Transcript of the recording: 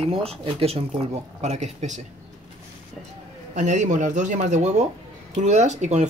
Añadimos el queso en polvo para que espese. Añadimos las dos yemas de huevo crudas y con el